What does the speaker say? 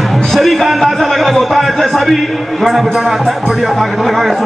सभी का अंदाज अलग अलग होता है, जैसा भी गाना बजाना आता है, बढ़िया ताकत लगा के।